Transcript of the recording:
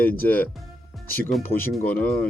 이제 지금 보신 거는